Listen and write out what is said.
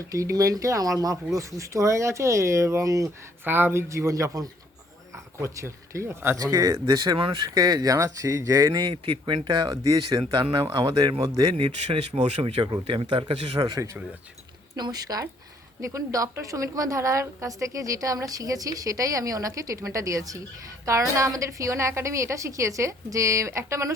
ট্রিটমেন্টে আমার মা পুরো সুস্থ হয়ে গেছে এবং স্বাভাবিক জীবনযাপন করছে। ঠিক আছে। আজকে দেশের মানুষকে জানাচ্ছি, যিনি ট্রিটমেন্টটা দিয়েছিলেন তার নাম আমাদের মধ্যে নিউট্রিশনিস্ট মৌসুমী চক্রবর্তী। আমি তার কাছে সরাসরি চলে যাচ্ছি। নমস্কার। দেখুন, ডক্টর সমীর কুমার ধারার কাছ থেকে যেটা আমরা শিখেছি সেটাই আমি ওনাকে ট্রিটমেন্টটা দিয়েছি। কারণ আমাদের ফিওনা একাডেমি এটা শিখিয়েছে যে একটা মানুষ।